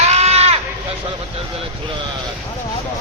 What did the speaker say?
650 રૂપિયા સુરત.